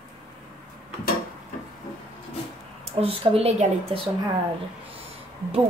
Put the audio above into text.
Och så ska vi lägga lite sån här.